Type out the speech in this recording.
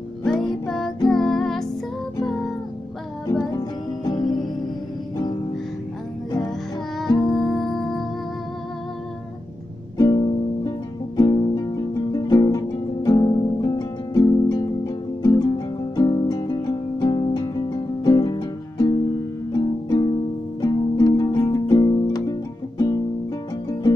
May pag-asa bang mabalik ang lahat?